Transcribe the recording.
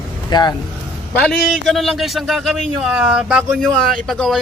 Yan. Bali, ganun lang guys ang gagawin nyo bago nyo ipagawa.